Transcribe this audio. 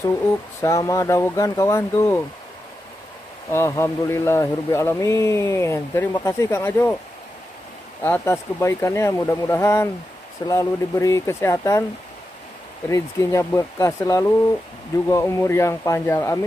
Suuk sama dawegan kawan tuh. Alhamdulillahirabbil alamin. Terima kasih Kang Ajo atas kebaikannya. Mudah-mudahan selalu diberi kesehatan, rezekinya berkah selalu, juga umur yang panjang. Amin.